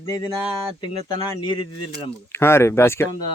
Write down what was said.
15 ದಿನ ತಿಂಗಳ ತನ ನೀರ್ ಇದ್ದಿದ್ದಿಲ್ಲ ನಮ್ಗೆ. ಹಾಂ ರೀ, ಬ್ಯಾಸ್ಗೆ. ಒಂದು.